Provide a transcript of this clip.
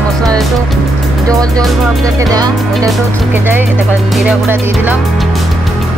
মশলা একটু জল জল ভাব দেখে যা, ওইটা একটু থেকে যায়। দেখো জিরা গুঁড়া দিয়ে দিলাম।